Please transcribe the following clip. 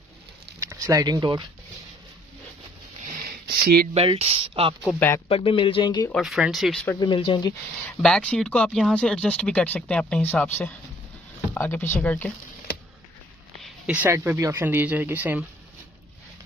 Sliding door, seat belts आपको back पर भी मिल जाएंगी और फ्रंट सीट्स पर भी मिल जाएंगी। बैक सीट को आप यहाँ से एडजस्ट भी कर सकते हैं अपने हिसाब से, आगे पीछे करके। इस साइड पर भी ऑप्शन दी जाएगी सेम।